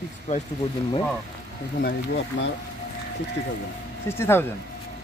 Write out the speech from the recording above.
Fix প্ৰাইচটো কৈ দিম মই। সেইখন আহিব আপোনাৰ 60,000। 60,000।